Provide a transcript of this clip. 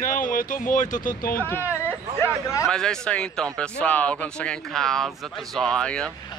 Não, eu tô morto, eu tô tonto. Mas é isso aí então, pessoal. Quando chegar em casa, tá jóia.